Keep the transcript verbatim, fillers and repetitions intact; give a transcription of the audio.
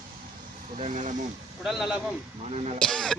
உடல் நலமும் உடல் நலமும் மனநலமும்.